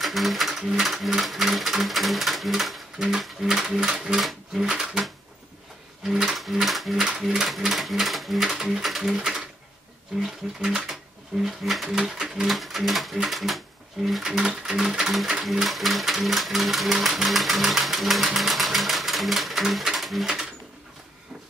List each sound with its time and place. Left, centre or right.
0.0 s speech: centre
4.2 s speech: centre
4.6 s speech: centre
6.0 s speech: centre